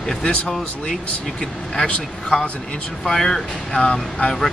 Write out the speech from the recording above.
If this hose leaks, you could actually cause an engine fire. I